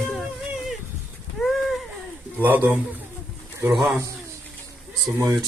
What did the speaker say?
Владо, дорога, сумною.